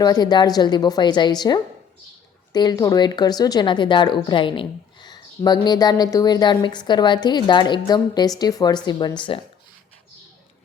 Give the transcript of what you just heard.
કરવાથી દાળ જલ્દી બફાઈ જાય છે. તેલ થોડું એડ કરશું, જેનાથી દાળ ઉભરાય નહીં. મગની દાળને તુવેર દાળ મિક્સ કરવાથી દાળ એકદમ ટેસ્ટી ફરસી બનશે.